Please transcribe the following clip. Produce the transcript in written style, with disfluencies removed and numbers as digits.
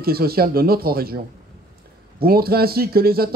Et social de notre région. Vous montrez ainsi que les attentes